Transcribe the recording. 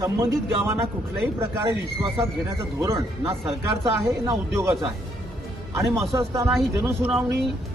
संबंधित गावांना कुठल्याही प्रकारे विश्वासात घेण्याचं धोरण ना सरकारचं आहे ना उद्योगाचं आहे. आणि मग असं असताना ही जनसुनावणी.